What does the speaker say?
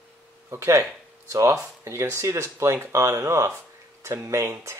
Okay, it's off, and you're going to see this blink on and off to maintain.